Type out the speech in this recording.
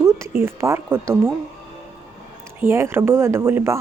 Тут, і в парку, тому я їх робила доволі багато.